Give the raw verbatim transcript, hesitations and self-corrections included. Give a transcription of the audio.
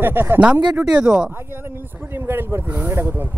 ನಮಗೆ ಡ್ಯೂಟಿ ಅದು. ಆಗಿಲ್ಲ ಅಂದ್ರೆ ನಿಲ್ಲಿಸ್ಬಿಟ್ಟು ನಿಮ್ಮ ಗಾಡೀಲಿ ಬರ್ತೀನಿ, ಹಿಂದ್ಗಡೆ ಕೂತ್ಕೊಂಡು.